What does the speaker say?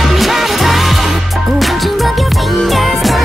Won't you rub your fingers?